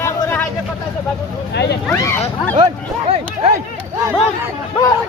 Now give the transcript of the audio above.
এই।